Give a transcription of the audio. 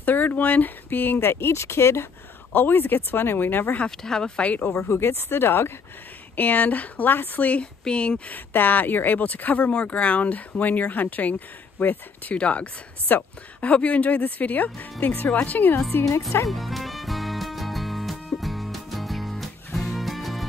Third one being that each kid always gets one and we never have to have a fight over who gets the dog. And lastly, being that you're able to cover more ground when you're hunting with two dogs. So I hope you enjoyed this video. Thanks for watching, and I'll see you next time.